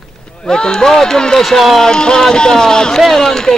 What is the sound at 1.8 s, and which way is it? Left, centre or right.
Speech, left.